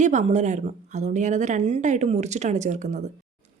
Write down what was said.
പാമുളനായിരുന്നു, അതുകൊണ്ട് ഞാനത് രണ്ടായിട്ട് മുറിച്ചിട്ടാണ് ചേർക്കുന്നത്.